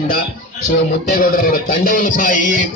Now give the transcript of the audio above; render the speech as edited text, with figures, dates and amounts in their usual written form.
So ಮುತ್ತೇಗೌಡರವರ ತಂಡವನ್ನು ಸಹ ಈ.